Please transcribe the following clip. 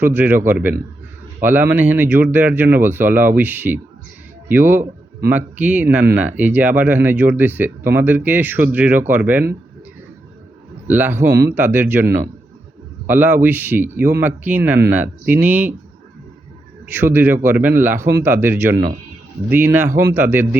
সুদৃঢ় করবেন। অলা মানে এখানে জোর দেওয়ার জন্য বলছে, অলা অবশ্যই, ইউ মাক্কি নান্না, এই যে আবার এখানে জোর দিচ্ছে, তোমাদেরকে সুদৃঢ় করবেন, লাহুম তাদের জন্য। অলা অবশ্যই ইউ মাক্কি নান্না, তিনি সুদৃঢ় করবেন, লাহুম তাদের জন্য, দিনাহুম তাদের।